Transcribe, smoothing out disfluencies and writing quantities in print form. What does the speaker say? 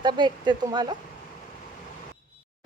आता भेटते तुम्हाला.